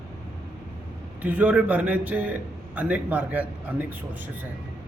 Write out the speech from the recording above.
तिजोरी भरण्याचे अनेक मार्ग आहेत, अनेक सोर्सेस आहेत.